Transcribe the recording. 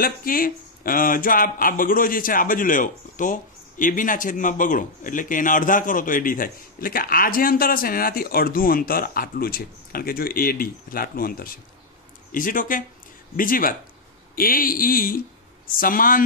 મતલબ કે જો આ બગડો જે છે આ બાજુ લેવો તો એબીના છેદમાં બગડો, એટલે કે એના અડધા કરો તો એડી થાય. એટલે કે આ જે અંતર હશે ને એનાથી અડધું અંતર આટલું છે, કારણ કે જો એડી એટલે આટલું અંતર છે. Is it okay? બીજી વાત, એ ઈ સમાન.